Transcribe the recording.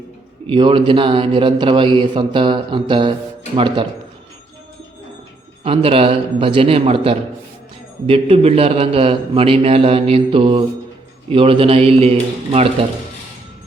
7 ದಿನ ನಿರಂತರವಾಗಿ ಸಂತ ಅಂತ ಮಾಡ್ತಾರೆ. ಅಂದ್ರೆ ಭಜನೆ ಮಾಡ್ತಾರೆ. ಬಿಟ್ಟು ಬಿಡ್ಲಾರ್ದಂಗೆ ಮಣಿ ಮ್ಯಾಲೆ ನಿಂತು 7 ದಿನ ಇಲ್ಲಿ ಮಾಡ್ತಾರೆ.